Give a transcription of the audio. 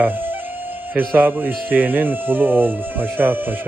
Hesabı isteyenin kulu ol paşa paşa.